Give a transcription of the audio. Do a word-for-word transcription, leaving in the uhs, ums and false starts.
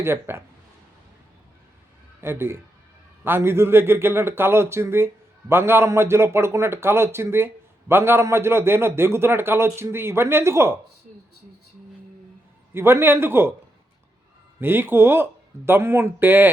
చెప్పాను. ఏంటి, నాకు నిధుల దగ్గరికి వెళ్ళినట్టు కళ వచ్చింది, బంగారం మధ్యలో పడుకున్నట్టు కళ వచ్చింది, బంగారం మధ్యలో దేనో దెంగుతున్నట్టు కళ వచ్చింది. ఇవన్నీ ఎందుకు? ఇవన్నీ ఎందుకు? నీకు దమ్ముంటే.